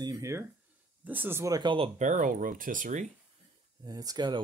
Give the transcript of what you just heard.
Here. This is what I call a barrel rotisserie. It's got a